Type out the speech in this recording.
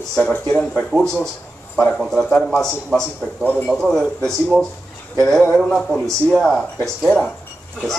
Se requieren recursos para contratar más inspectores. Nosotros decimos que debe haber una policía pesquera.